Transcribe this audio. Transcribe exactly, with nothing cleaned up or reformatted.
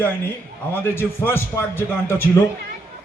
যায়নি। আমাদের যে ফার্স্ট পার্ট যে গানটা ছিল।